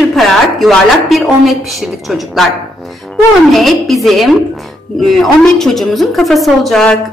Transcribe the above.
Çırparak yuvarlak bir omlet pişirdik çocuklar. Bu omlet bizim omlet çocuğumuzun kafası olacak.